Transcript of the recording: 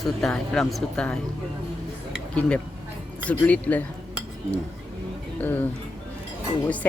สู้ตายฝรั่งสู้ตาย กินแบบสุดฤทธิ์เลย เออโอ้ยแซ่บ.